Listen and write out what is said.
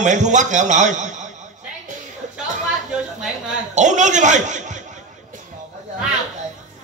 Miệng Phú Quốc kìa ông nội. Sáng đi sớm quá chưa xuất miệng rồi. Uống nước đi mày.